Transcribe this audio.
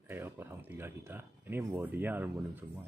EO03 kita. Ini bodinya aluminium semua.